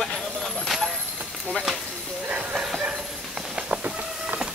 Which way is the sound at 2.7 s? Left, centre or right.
Right.